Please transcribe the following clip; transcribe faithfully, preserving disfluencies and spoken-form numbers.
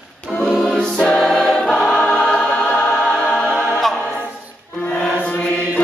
Who survives as we